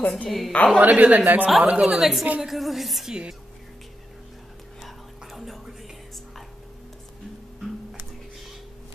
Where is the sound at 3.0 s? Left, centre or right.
Right.